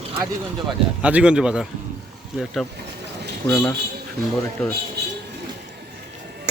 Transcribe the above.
হাজীগঞ্জ বাজার। হাজীগঞ্জ বাজার। একটা পুরানা সুন্দর একটা।